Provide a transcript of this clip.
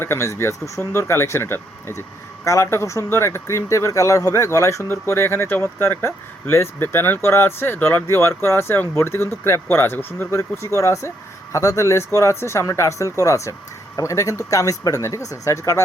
কামিজ বিয়াস, খুব সুন্দর কালেকশন এটা। এই যে কালারটা খুব সুন্দর, একটা ক্রিম টাইপের কালার হবে। গলায় সুন্দর করে এখানে চমৎকার একটা লেস প্যানেল করা আছে, ডলার দিয়ে ওয়ার্ক করা আছে এবং বডিতে কিন্তু ক্র্যাপ করা আছে, খুব সুন্দর করে কুচি করা আছে, হাতাতে লেস করা আছে, সামনে টার্সেল করা আছে এবং এটা কিন্তু কামিজ প্যাটার্নে, ঠিক আছে? সাইড কাটা।